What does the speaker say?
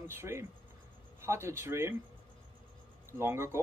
Dream. Had a dream long ago.